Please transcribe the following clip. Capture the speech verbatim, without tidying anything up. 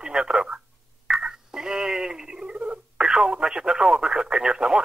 Метров. И пришел, значит, нашел выход, конечно. Можно.